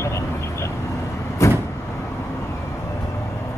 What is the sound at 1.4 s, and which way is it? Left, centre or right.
Vehicle, left.